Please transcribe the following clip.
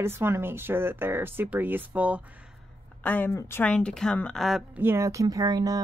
I just want to make sure that they're super useful. I'm trying to come up, you know, comparing them.